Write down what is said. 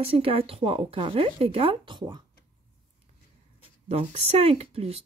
Racine carrée 3 au carré égale 3. Donc 5 plus.